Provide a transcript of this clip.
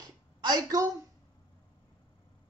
Eichel.